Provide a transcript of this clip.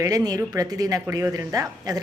ಎಳೆನೀರು ಪ್ರತಿದಿನ ಕುಡಿಯೋದ್ರಿಂದ ಅದರ.